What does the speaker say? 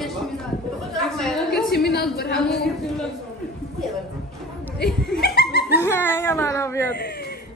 كرش مين أكبر؟ هموت. يا نهار أبيض.